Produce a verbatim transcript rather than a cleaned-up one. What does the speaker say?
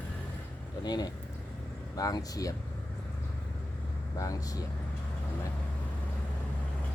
ตัวนี้เนี่ย บางเฉียบ บางเฉียบเห็นไหม